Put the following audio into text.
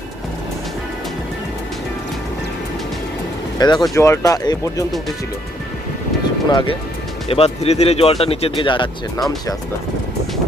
এ দেখো জলটা এ পর্যন্ত উঠেছিল কিছুক্ষণ আগে, এবার ধীরে ধীরে জলটা নিচের দিকে যাচ্ছে, নামছে আস্তে আস্তে।